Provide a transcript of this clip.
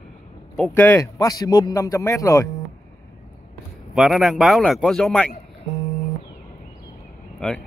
Ok, maximum 500m rồi. Và nó đang báo là có gió mạnh. Đấy.